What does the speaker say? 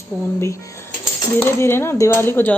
Phone भी धीरे धीरे ना दिवाली को।